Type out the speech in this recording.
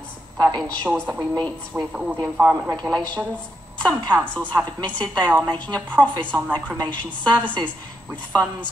That ensures that we meet with all the environment regulations. Some councils have admitted they are making a profit on their cremation services, with funds.